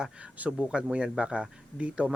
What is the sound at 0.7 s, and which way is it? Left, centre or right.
Speech, right.